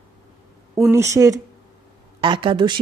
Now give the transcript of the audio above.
19-এর একাদশী।